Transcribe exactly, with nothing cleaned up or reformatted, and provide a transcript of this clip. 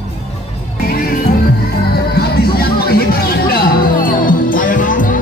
Kami siap menghibur Anda. Ayo.